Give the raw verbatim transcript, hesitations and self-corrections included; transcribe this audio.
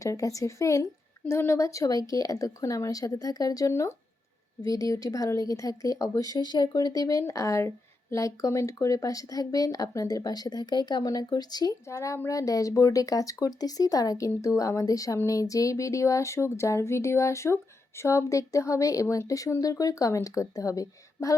এটার কাছে ফেল। ধন্যবাদ সবাইকে এতক্ষণ আমার সাথে থাকার জন্য। ভিডিওটি ভালো লেগে থাকলে অবশ্যই শেয়ার করে দেবেন আর লাইক কমেন্ট করে পাশে থাকবেন। আপনাদের পাশে থাকাই কামনা করছি। যারা আমরা ড্যাশবোর্ডে কাজ করতেছি তারা কিন্তু আমাদের সামনে যেই ভিডিও আসুক, যার ভিডিও আসুক, সব দেখতে হবে এবং একটা সুন্দর করে কমেন্ট করতে হবে। ভালো।